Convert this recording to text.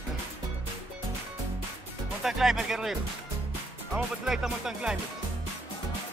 Mountain climber, guerreros. Vamos por 30 mountain climbers.